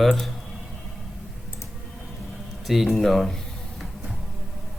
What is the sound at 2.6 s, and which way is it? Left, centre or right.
Speech, centre.